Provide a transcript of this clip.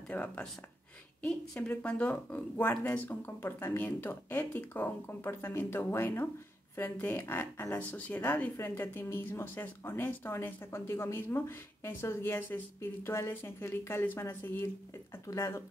Te va a pasar. Y siempre y cuando guardes un comportamiento ético, un comportamiento bueno frente a la sociedad y frente a ti mismo, seas honesto, honesta contigo mismo, esos guías espirituales y angelicales van a seguir a tu lado.